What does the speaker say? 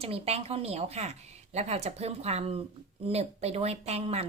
จะมีแป้งข้าวเหนียวค่ะ แล้วเราจะเพิ่มความหนึบไปด้วยแป้งมัน